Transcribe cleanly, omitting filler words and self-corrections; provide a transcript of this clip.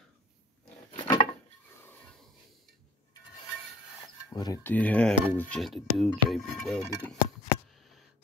What it did have, it was just the dude JB welded.